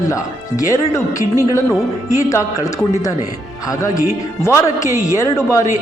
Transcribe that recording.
ಅಲ್ಲ, ಎರಡು ಕಿಡ್ನಿಗಳನ್ನು ಈತ ಕಳೆದುಕೊಂಡಿದ್ದಾನೆ. ಹಾಗಾಗಿ ವಾರಕ್ಕೆ 2 ಬಾರಿ.